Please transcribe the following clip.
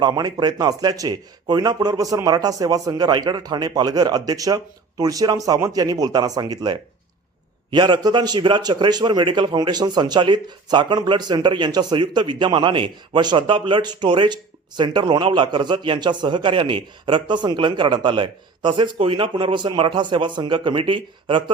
प्रामाणिक प्रयत्न असल्याचे कोयना पुनर्वसन मराठा सेवा संघ रायगड ठाणे पालघर अध्यक्ष तुळशीराम सावंत यांनी बोलताना सांगितलंय. या रक्तदान शिबिरात चक्रेश्वर मेडिकल फाउंडेशन संचालित चाकण ब्लड सेंटर यांच्या संयुक्त विद्यमानाने व श्रद्धा blood storage centre Lonavala Karjat यांच्या सहकार्याने रक्तसंकलन करण्यात आलंय. तसेच कोयना पुनर्वसन मराठा सेवा संघ कमिटी रक्त